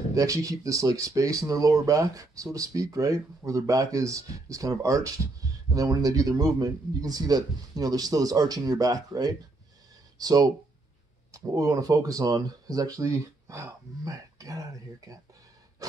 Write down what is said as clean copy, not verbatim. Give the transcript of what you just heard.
They actually keep this like space in their lower back, so to speak, right? Where their back is kind of arched. And then when they do their movement, you can see that, you know, there's still this arch in your back, right? So what we want to focus on is actually, oh man, get out of here, cat.